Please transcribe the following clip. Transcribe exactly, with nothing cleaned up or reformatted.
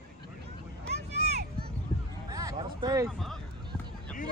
A lot of space.